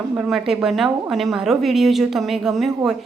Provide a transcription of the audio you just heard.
માટે બનાવો. અને મારો વીડિયો જો તમે ગમ્યો હોય.